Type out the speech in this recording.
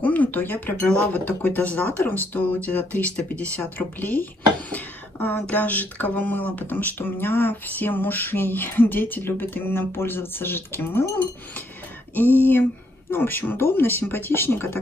Комнату я приобрела вот такой дозатор, он стоил где-то 350 рублей для жидкого мыла, потому что у меня все муж и дети любят именно пользоваться жидким мылом. И, ну, в общем, удобно, симпатичненько.